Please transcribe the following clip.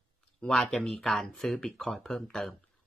ว่าจะมีการซื้อบิตคอยน์เพิ่มเติม